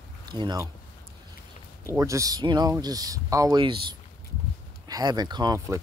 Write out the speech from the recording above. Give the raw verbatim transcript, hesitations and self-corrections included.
You know, or just, you know, just always having conflict.